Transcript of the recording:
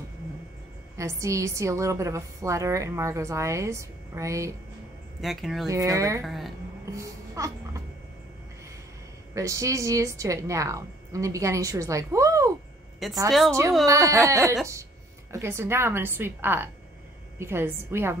Now see, you see a little bit of a flutter in Margot's eyes, right? Yeah, I can really feel the current. But she's used to it now. In the beginning, she was like, woo! That's It's still too woo. much. Okay, so now I'm going to sweep up because we have